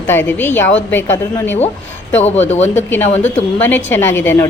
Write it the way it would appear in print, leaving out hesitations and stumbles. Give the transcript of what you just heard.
ಇದ್ದೀವಿ. ಯಾವ್ದು ಬೇಕಾದ್ರೂ ನೀವು ತಗೋಬೋದು. ಒಂದಕ್ಕಿಂತ ಒಂದು ತುಂಬಾ ಚೆನ್ನಾಗಿದೆ ನೋಡಿ.